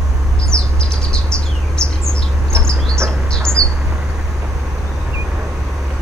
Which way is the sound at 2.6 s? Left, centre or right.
Centre.